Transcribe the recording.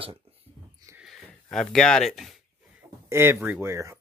I've got it everywhere.